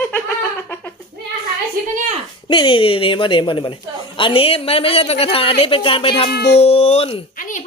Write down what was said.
นี่อาหารไอชิดนะเนี่ย นี่นี่นี่นี่มาเดี๋ยวมาเดี๋ยวมาเดี๋ยวอันนี้ไม่ใช่สังฆทานอันนี้เป็นการไปทำบุญ อันนี้